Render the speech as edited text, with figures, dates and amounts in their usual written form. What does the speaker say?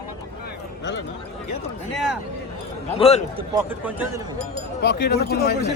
बोल. पॉकेट कोणत्या? पॉकेट.